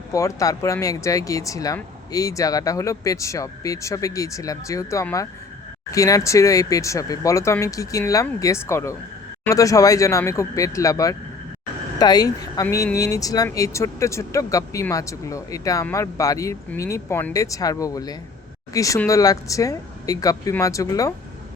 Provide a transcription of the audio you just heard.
পর তারপর আমি এক জায়গায় গিয়েছিলাম। এই জায়গাটা হলো পেট শপ। পেট শপে গিয়েছিলাম, যেহেতু আমার কেনার ছিল এই পেট শপে। বলো তো আমি কী কিনলাম, গেস করো। তোমরা তো সবাই জানো আমি খুব পেট লাভার, তাই আমি নিয়ে নিয়েছিলাম এই ছোট্ট ছোট্ট গাপ্পি মাছগুলো। এটা আমার বাড়ির মিনি পন্ডে ছাড়বো বলে। কি সুন্দর লাগছে এই গাপ্পি মাছগুলো।